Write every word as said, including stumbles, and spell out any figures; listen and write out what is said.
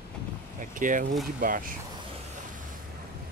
Aqui é a rua de baixo.